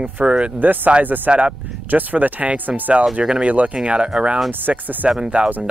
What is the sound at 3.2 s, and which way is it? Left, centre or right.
Speech, centre.